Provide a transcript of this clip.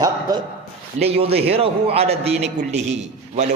ഹഖ് ലിയുദ്ഹിറഹു അല ദീനി കുല്ലിഹി വലൗ.